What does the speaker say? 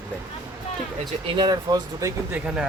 ঠিক এই যে ইনার আর ফলস দুটোই কিন্তু এখানে।